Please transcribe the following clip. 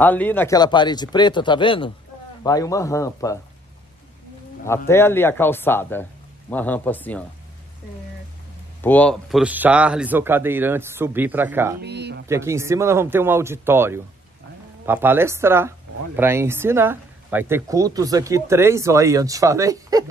Ali naquela parede preta, tá vendo? Vai uma rampa. Até ali a calçada. Uma rampa assim, ó. Pro Charles ou cadeirante subir pra cá. Porque aqui em cima nós vamos ter um auditório. Pra palestrar, pra ensinar. Vai ter cultos aqui, 3, ó aí, eu te falei.